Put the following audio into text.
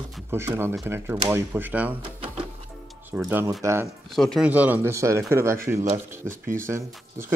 Push in on the connector while you push down. So we're done with that. So it turns out on this side, I could have actually left this piece in. This could